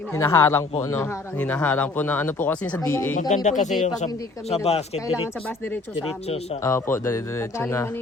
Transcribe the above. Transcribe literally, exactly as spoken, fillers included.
Hinaharang po, no? Hinaharang po ng ano po kasi sa D A. Maganda kasi yung sa, Pag hindi kami nag- sa basket, diretso, kailangan sa bus diretso sa amin. diretso sa Opo, dire-diretso na.